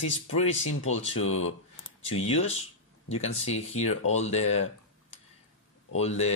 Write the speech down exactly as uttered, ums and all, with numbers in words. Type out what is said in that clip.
It's pretty simple to, to use. You can see here all the all the